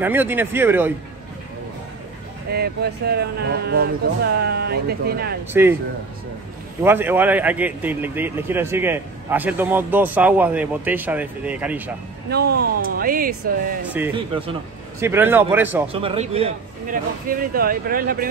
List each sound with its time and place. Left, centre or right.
0.0 s speech: centre
2.5 s speech: right
5.5 s speech: centre
6.8 s a man's voice: centre
12.3 s speech: right
13.8 s a man's voice: centre
14.1 s a man's voice: centre
15.9 s speech: centre